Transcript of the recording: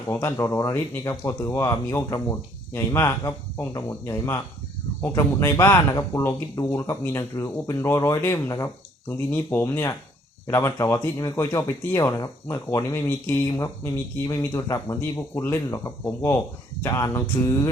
ของท่านรอนริศนี่ครับก็ถือว่ามีห้องสมุดใหญ่มากครับห้องสมุดใหญ่มาก ห้องสมุดในบ้านนะครับ คุณลองคิดดูนะครับมีหนังสือโอ้เป็นร้อยร้อยเล่มนะครับ ถึงทีนี้ผมเนี่ยเวลาวันเสาร์อาทิตย์นี่ไม่ค่อยชอบไปเที่ยวนะครับ เมื่อก่อนนี้ไม่มีเกมครับไม่มีเกมไม่มีโทรศัพท์เหมือนที่พวกคุณเล่นหรอกครับ ผมก็จะอ่านหนังสือ